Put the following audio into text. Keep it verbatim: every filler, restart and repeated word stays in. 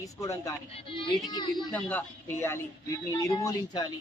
తీసుకోవడం కానీ వీటికి విరుద్ధంగా చేయాలి, వీటిని నిర్మూలించాలి.